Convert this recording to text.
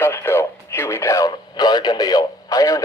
Tusville, Hueytown, Gardendale, Iron.